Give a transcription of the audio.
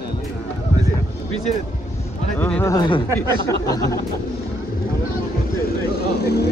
बिर्सेर।